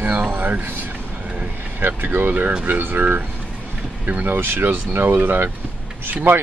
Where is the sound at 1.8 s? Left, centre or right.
Right.